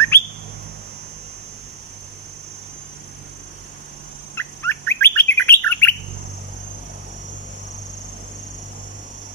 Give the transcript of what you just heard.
(no speech)